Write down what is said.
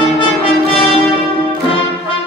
(no speech)